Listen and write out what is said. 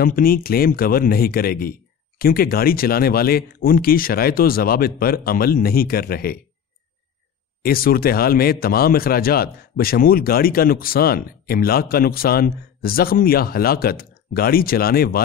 Company claim cover नहीं करेगी, क्योंकि गाड़ी चलाने वाले उनकी शराइत व ज़वाबित पर अमल नहीं कर रहे। इस सूरत हाल में तमाम अखराजात बशमूल गाड़ी का नुकसान, इमलाक का नुकसान, ज़ख्म या हलाकत गाड़ी चलाने वाले।